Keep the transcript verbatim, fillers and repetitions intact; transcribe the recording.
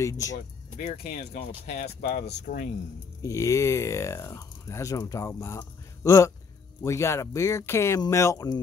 What beer can is gonna pass by the screen. Yeah, that's what I'm talking about. Look, we got a beer can melting.